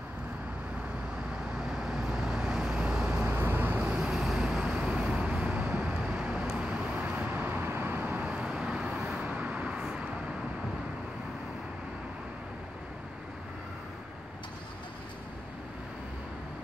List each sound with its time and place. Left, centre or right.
1.7 s vehicle: centre
3.3 s vehicle: right
3.8 s vehicle: centre
7.0 s vehicle: right